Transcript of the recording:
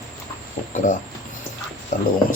Okra, talong.